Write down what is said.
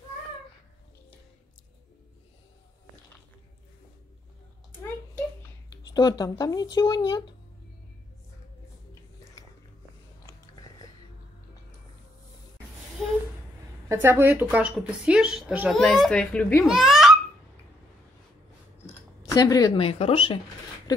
Что там? Там ничего нет. Хотя бы эту кашку ты съешь, это же одна из твоих любимых. Всем привет, мои хорошие.